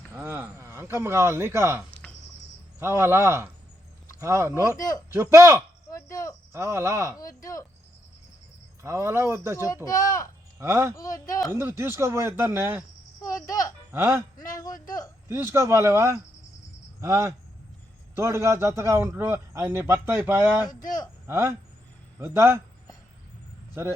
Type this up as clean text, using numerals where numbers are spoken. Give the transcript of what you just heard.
అంకమ్మ కావాలి నీకా? కావాలా? నో. వద్దు. చెప్పు. వద్దు. కావాలా? వద్దు. కావాలా వద్దా చెప్పు. వద్దు. ఆ? వద్దు. ఎందుకు తీసుకోబోయే ఇద్దరినే? వద్దు. ఆ? నాకు వద్దు. తీసుకోబాలేవా? ఆ? తోడుగా జతగా ఉంటాడు ఆయన, నీ భర్త అయిపోయా? వద్దు. ఆ? వద్దా? సరే.